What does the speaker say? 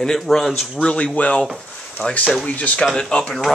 And it runs really well. Like I said, we just got it up and running.